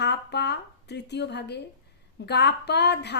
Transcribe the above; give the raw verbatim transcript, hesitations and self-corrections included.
পা তৃতীয় ভাগে, গা পা ধা।